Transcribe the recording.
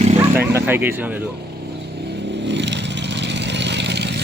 Sine નખાઈ ગઈ છે હવે જો.